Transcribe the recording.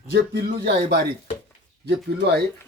जे पिल्लू जे आहे बारीक जे पिल्लू आहे.